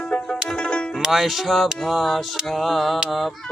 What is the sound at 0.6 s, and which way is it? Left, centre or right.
Music, left.